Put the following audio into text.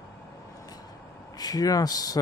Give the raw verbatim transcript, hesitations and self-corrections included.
Just so.